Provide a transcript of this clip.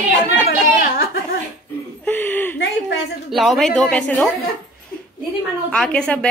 नहीं पैसे तो लाओ भाई, दो पैसे दो। आके सब।